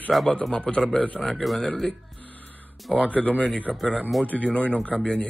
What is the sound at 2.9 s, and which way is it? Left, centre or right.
Mantra, left.